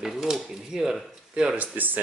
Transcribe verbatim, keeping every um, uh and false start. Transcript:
Been looking here, there is the.